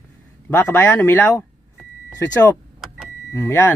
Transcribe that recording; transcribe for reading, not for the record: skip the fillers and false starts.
Diba kabayan, umilaw? Switch off. Yan.